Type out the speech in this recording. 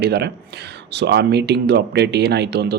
ಮಾಡಿದ್ದಾರೆ. ಸೊ ಆ ಮೀಟಿಂಗ್ದು ಅಪ್ಡೇಟ್ ಏನಾಯಿತು ಅಂತ.